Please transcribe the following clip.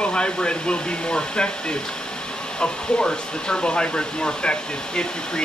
Hybrid will be more effective. Of course, the TurboHybrid is more effective if you